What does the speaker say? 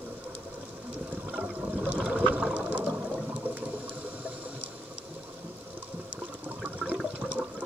(no speech)